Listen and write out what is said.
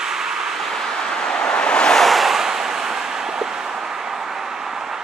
(no speech)